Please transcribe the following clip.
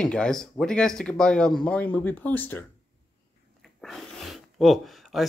Guys, what do you guys think of my Mario movie poster? Oh, I